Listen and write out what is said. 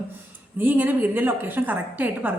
നീ ഇങ്ങനെ വീടിന്റെ ലൊക്കേഷൻ കറക്റ്റായിട്ട് പറഞ്ഞു.